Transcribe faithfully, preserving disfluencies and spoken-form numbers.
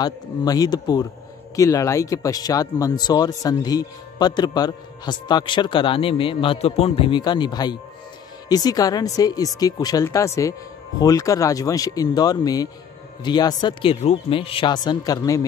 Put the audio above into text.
महिदपुर की लड़ाई के पश्चात मंदसौर संधि पत्र पर हस्ताक्षर कराने में महत्वपूर्ण भूमिका निभाई। इसी कारण से इसकी कुशलता से होलकर राजवंश इंदौर में रियासत के रूप में शासन करने में।